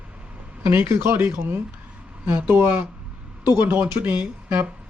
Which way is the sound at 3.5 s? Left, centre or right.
Right.